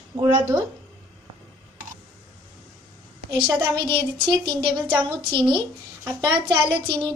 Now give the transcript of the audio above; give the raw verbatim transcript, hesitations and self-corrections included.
গুঁড়া দুধ। এর সাথে আমি দিয়ে দিচ্ছি তিন টেবিল চামচ চিনি। আপনারা চাইলে চিনি।